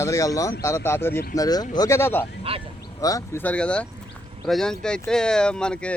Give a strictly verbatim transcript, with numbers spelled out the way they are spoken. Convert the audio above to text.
ఎదరికి వెళ్దాం. తర్వాత తాతగారు చెప్తున్నారు. ఓకే తాత, ఆ, చూసారు కదా, ప్రజెంట్ అయితే మనకి.